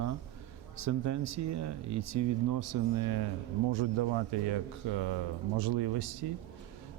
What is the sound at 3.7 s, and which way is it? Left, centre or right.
A man's voice, right.